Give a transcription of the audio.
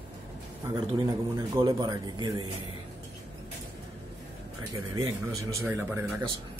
Una cartulina como en el cole para que quede bien, ¿no? Si no se ve ahí la pared de la casa.